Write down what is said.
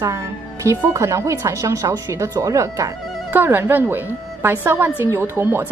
皮肤可能会产生少许的灼热感。个人认为，白色万金油涂抹在。